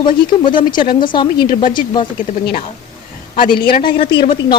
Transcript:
வகிக்கும் முதலமைச்சர் ரங்கசாமி இன்று பட்ஜெட் வாசிக்க துவங்கினார். அதில் 2024.